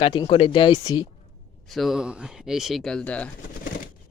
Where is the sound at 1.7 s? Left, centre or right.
Centre.